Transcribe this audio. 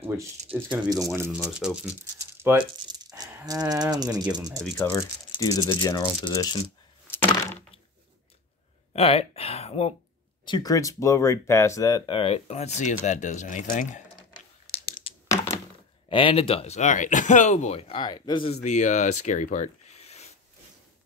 Which it's going to be the one in the most open. But I'm going to give him heavy cover due to the general position. Alright, well, 2 crits blow right past that. Alright, let's see if that does anything. And it does. Alright, oh boy. Alright, this is the scary part.